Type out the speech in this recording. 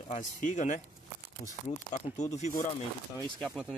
As figas, né? Os frutos tá com todo vigoramente. Então é isso que a planta